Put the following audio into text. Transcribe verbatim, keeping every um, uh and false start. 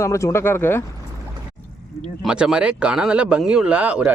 നമ്മുടെ ചൂണ്ടക്കാർക്ക്. മച്ചന്മാരെ, കാണാൻ നല്ല ഭംഗിയുള്ള ഒരു.